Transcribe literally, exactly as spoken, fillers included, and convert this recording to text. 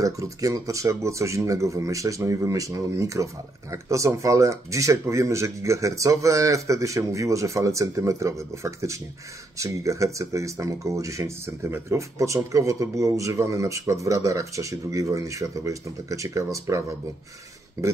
Krótkie, no to trzeba było coś innego wymyśleć, no i wymyślono mikrofale, tak? To są fale, dzisiaj powiemy, że gigahercowe, wtedy się mówiło, że fale centymetrowe, bo faktycznie trzy gigaherce to jest tam około dziesięć centymetrów. Początkowo to było używane na przykład w radarach w czasie drugiej wojny światowej, jest tam taka ciekawa sprawa, bo